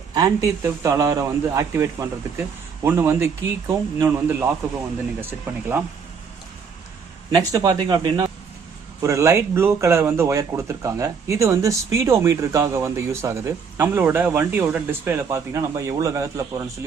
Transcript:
Anti theft alarm வந்து activate பண்ணுறதுக்கு ஒன்று வந்து கீக்கும் இன்னொன்று வந்து லாக்குக்கும் வந்து நீங்கள் செட் பண்ணிக்கலாம். நெக்ஸ்ட் பார்த்தீங்க அப்படின்னா ஒரு light blue colour வந்து ஒயர் கொடுத்துருக்காங்க. இது வந்து ஸ்பீடோ மீட்டருக்காக வந்து யூஸ் ஆகுது. நம்மளோட வண்டியோட டிஸ்பிளேல பார்த்தீங்கன்னா நம்ம எவ்வளோ வேகத்தில் போகிறோம்னு சொல்லி.